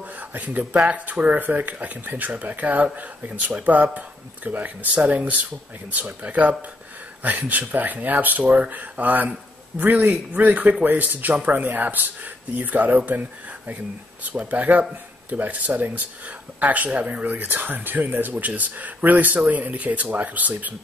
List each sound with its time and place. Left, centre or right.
0.3 s speech: right
14.2 s speech: right
17.4 s speech: right